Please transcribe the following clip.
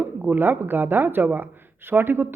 গোলাপ, গাঁদা, জবা। সঠিক উত্তর।